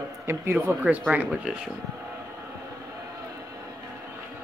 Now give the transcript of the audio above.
And beautiful Kris Bryant was just shown.